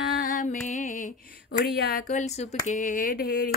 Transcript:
में उड़िया कल सुप के ढेरी।